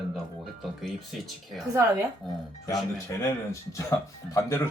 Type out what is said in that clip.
된다고 했던 그 입스위치 걔야. 그 사람이야? 어, 야, 근데 조심해. 쟤네는 진짜 반대로.